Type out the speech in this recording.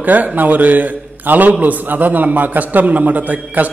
நான் ஒரு அளவு ப்ளவுஸ், அதாவது நம்ம கஸ்டமர்கிட்ட.